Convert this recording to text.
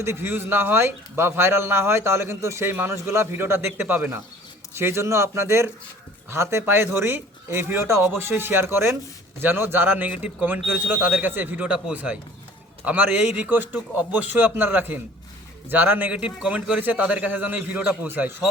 যদি ভিউজ না হয় বা ভাইরাল না হয়, তাহলে কিন্তু সেই মানুষগুলা ভিডিওটা দেখতে পাবে না। সেই জন্য আপনাদের হাতে পায়ে ধরি, এই ভিডিওটা অবশ্যই শেয়ার করেন, যেন যারা নেগেটিভ কমেন্ট করেছিল তাদের কাছে এই ভিডিওটা পৌঁছায়। আমার এই রিকোয়েস্টটুক অবশ্যই আপনারা রাখেন, যারা নেগেটিভ কমেন্ট করেছে তাদের কাছে যেন এই ভিডিওটা পৌঁছায়। সব।